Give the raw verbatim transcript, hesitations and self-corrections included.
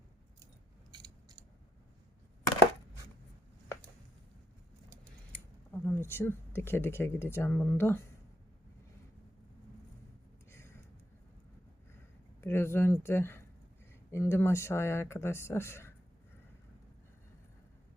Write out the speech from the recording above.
Onun için dike dike gideceğim bunda. Biraz önce indim aşağıya arkadaşlar.